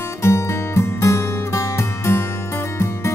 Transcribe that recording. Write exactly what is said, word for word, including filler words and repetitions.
(no speech)